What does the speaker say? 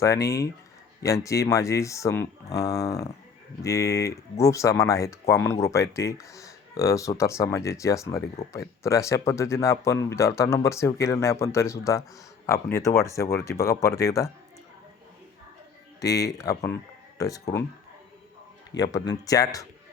आणि यांची माझी जे ग्रुप सामान आहेत, कॉमन ग्रुप आहेत, ते सुतार समाजाचे असणारे ग्रुप आहेत. तर अशा पद्धतीनं आपण विदाउट नंबर save केलेला नाही आपण, तरीसुद्धा आपण येतो व्हॉट्सॲपवरती. बघा, परत एकदा ते आपण टच करून या पद्धतीने चॅट.